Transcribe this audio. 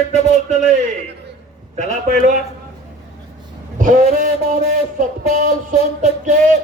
भोसले. चला पैलवान. भैरव माने, सतपाल सोनटक्के.